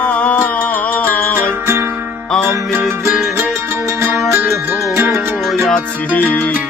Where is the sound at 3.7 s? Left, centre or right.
Right.